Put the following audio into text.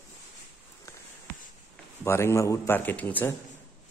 भर्याङमा would पार्केटिङ छ।